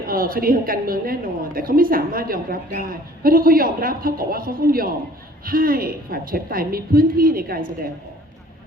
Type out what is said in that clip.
คดีทางการเมืองแน่นอน แต่เขาไม่สามารถยอมรับได้ เพราะถ้าเขายอมรับเท่ากับว่าเขาต้องยอมให้ฝ่ายประชาธิปไตยมีพื้นที่ในการแสดงออก